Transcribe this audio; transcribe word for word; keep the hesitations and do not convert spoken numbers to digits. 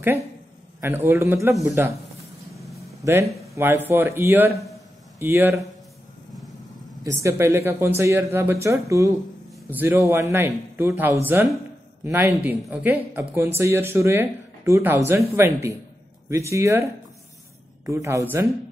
Okay, and old मतलब बुढ़ा। Then Y for year, year इसके पहले का कौन सा ईयर था बच्चों? Two zero one nine, two thousand nineteen. Okay, अब कौन सा ईयर शुरू है? Two thousand twenty. Which year? Two thousand.